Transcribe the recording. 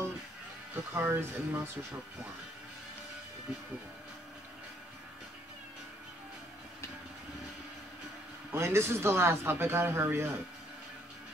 The cars in monster truck form. It'd be cool. Oh, and this is the last stop. I gotta hurry up.